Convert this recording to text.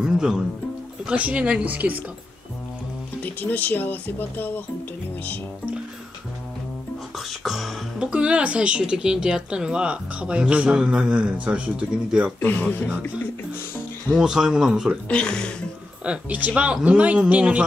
うんじゃないんだよ。お菓子で何好きですか？ポテチの幸せバターは本当に美味しい。お菓子か。僕が最終的に出会ったのはかば焼きさん。何何、最終的に出会ったのはって何？もう最後なのそれ。うん、一番うまいっていうのに。